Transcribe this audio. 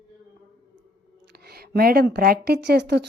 Madam practice చేస్తూ.